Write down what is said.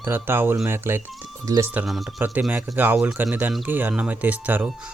తర్వాత ఆవుల మేకలు అయితే వదిలేస్తారు అనమాట. ప్రతి మేకకి ఆవులకి అన్ని దానికి అన్నం అయితే ఇస్తారు.